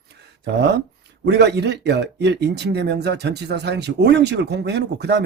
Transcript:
자, 우리가 1인칭 대명사, 전치사, 사형식, 오형식을 공부해놓고 그 다음에.